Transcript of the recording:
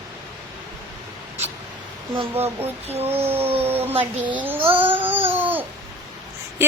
બબુચું, ઢીંગો.